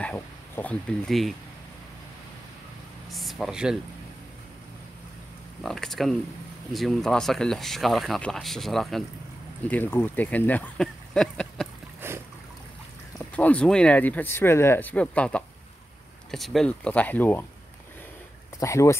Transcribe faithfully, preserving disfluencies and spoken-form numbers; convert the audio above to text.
خوخ البلدي، السفرجل. نهار كنت كنجي من المدرسة كنلوح الشكاره، كنطلع على الشجرة، كندير goûter، كناكل. ال plante زوينة هادي، بحال تشبه تشبه البطاطا، كتبان البطاطا حلوة، بطاطا حلوة.